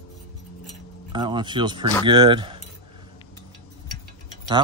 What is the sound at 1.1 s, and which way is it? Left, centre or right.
Speech, centre.